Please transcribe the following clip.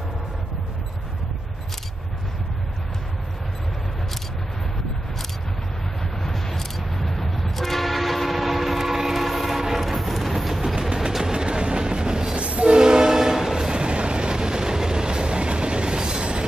(no speech)